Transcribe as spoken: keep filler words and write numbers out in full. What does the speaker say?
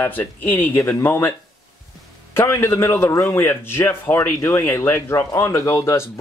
At any given moment. Coming to the middle of the room, we have Jeff Hardy doing a leg drop onto Goldust.